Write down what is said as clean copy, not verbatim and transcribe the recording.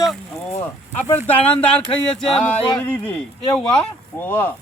ઓહો. આપણે દાણાદાર ખાઈએ છીએ અમુક વાર. હા, એવી રીતે. એવું હા. ઓહો.